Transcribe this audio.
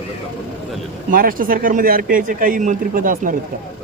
आपण झालेलं आहे. महाराष्ट्र सरकारमध्ये RPIचे काही मंत्रिपद असणार आहेत का?